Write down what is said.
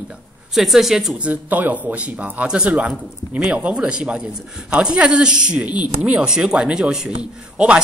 的，所以这些组织都有活细胞。好，这是软骨，里面有丰富的细胞间质。好，接下来这是血液，里面有血管，里面就有血液。我把。